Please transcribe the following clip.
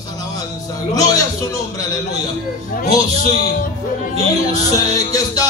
Alabanza. Gloria a su nombre, aleluya. Oh sí, y yo sé que está.